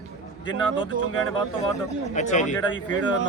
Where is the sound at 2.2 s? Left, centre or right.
Left.